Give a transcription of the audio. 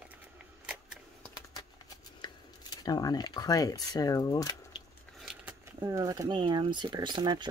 Don't want it quite so, ooh, look at me, I'm super symmetrical.